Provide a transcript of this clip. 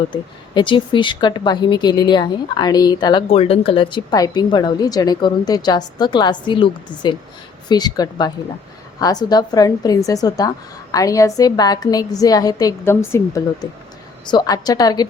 होते. याची fish cut बाही मी केलेली आहे आणि त्याला गोल्डन कलरची पायपिंग बनवली, जेणेकरून ते जास्त क्लासी लुक दिसेल फिश कट बाहीला. हा सुद्धा फ्रंट प्रिन्सेस होता आणि याचे बॅक नेक जे आहे ते एकदम सिम्पल होते. सो आजच्या टार्गेट.